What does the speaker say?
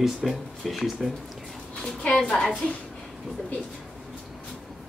He stand? Can she stand? She can, but I think it's a bit.